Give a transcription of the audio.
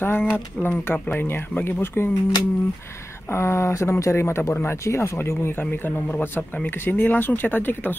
Sangat lengkap lainnya. Bagi bosku yang sedang mencari mata bor Nachi, langsung aja hubungi kami ke nomor WhatsApp kami ke sini, langsung chat aja, kita langsung.